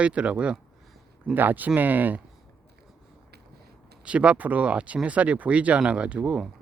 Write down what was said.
있더라고요. 근데 아침에 집 앞으로 아침 햇살이 보이지 않아 가지고.